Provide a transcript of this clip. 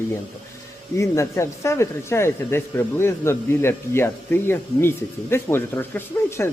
Клієнту. І на це все витрачається десь приблизно біля 5 місяців. Десь може трошки швидше.